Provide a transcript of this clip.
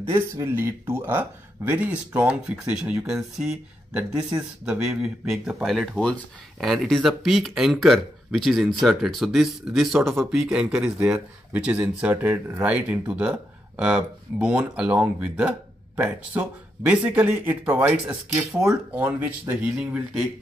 This will lead to a very strong fixation. You can see that this is the way we make the pilot holes, and it is the PEEK anchor which is inserted. So this sort of a PEEK anchor is there, which is inserted right into the bone along with the patch. So basically it provides a scaffold on which the healing will take.